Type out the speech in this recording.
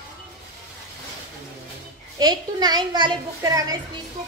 8 to 9 वाले book कराना इस पीस को।